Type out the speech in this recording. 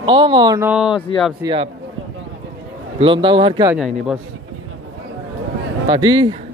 Oh ngono, siap-siap. Belum tahu harganya ini, Bos. Tadi.